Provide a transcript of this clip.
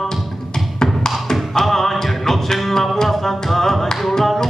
Ayer noche en la plaza cayó la luna.